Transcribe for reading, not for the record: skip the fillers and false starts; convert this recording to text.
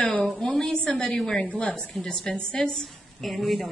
So only somebody wearing gloves can dispense this. And we don't.